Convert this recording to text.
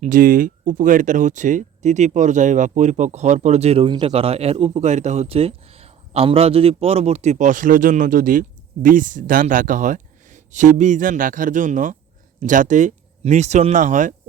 যে উপকারিতা হচ্ছে তৃতীয় পর্যায়ে বা পরিপক্ক হওয়ার পরে যে রোগিংটা করা হয় এর উপকারিতা হচ্ছে আমরা যদি পরবর্তী ফসলের জন্য যদি বীজ ধান রাখা হয়, সেই বীজ ধান রাখার জন্য যাতে মিশ্রণ না হয়।